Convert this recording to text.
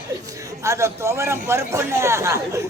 அத துவரம் பருப்புன்னு.